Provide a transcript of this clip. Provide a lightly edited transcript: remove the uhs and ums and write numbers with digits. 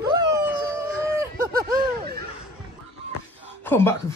Come back to